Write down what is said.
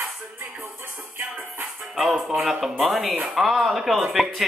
Oh, throwing out the money. Oh, look at all those big tits.